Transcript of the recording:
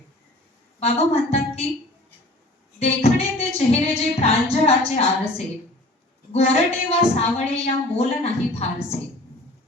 बाबा म्हणतात की देखणे ते चेहरे जे प्रांजळाचे आरसे, गोरटे वा सावळे या मोल नाही फारसे.